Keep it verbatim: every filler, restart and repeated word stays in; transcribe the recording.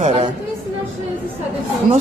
Ale to jest nasze zasady. No.